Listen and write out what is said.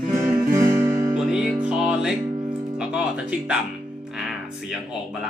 ตัวนี้คอเล็ก แล้วก็touching ต่ำเสียงออก balance.